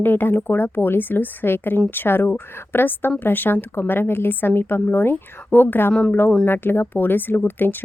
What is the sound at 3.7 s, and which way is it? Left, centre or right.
Speech, left.